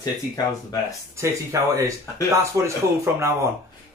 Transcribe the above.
Titty cow's the best. Titty cow it is. That's what it's called from now on.